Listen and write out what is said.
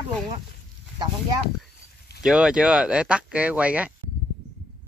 Luôn á. Chọc không giáp. Chưa, chưa, để tắt cái quay cái.